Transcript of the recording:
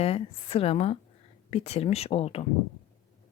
Sıramı bitirmiş oldum.